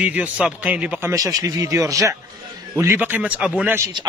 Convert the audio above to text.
فيديو السابقين، اللي باقي ما شافش les vidéos رجع، واللي باقي ما تابوناش.